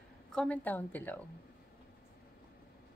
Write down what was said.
Comment down below.